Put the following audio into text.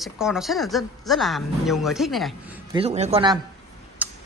Con nó rất là nhiều người thích này. Ví dụ như con.